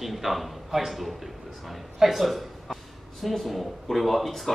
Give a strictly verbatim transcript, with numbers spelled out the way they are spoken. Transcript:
インターンの活動ということですかね。はい、そうです。そもそもこれはいつか